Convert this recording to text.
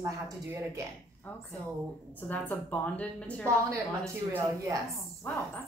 I have to do it again. Okay. So that's a bonded material? Bonded material, yes. Oh, wow, that's